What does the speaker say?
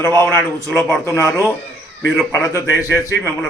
చంద్రబాబు నాయుడు ఉచ్చులో పడుతున్నారు. మీరు పడద్దు, దయచేసి మిమ్మల్ని.